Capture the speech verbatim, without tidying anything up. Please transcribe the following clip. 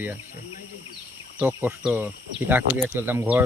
আছে তো কষ্ট কিতা করিয়া চলতাম ঘর।